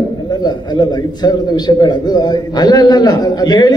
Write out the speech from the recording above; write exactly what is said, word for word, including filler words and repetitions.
ಅಲ್ಲಲ್ಲ ಅಲ್ಲಲ್ಲ ಐದು ಸಾವಿರದ ವಿಷಯ ಬೇಡ ಅದು. ಅಲ್ಲ ಅಲ್ಲ ಅಲ್ಲ ಹೇಳಿ.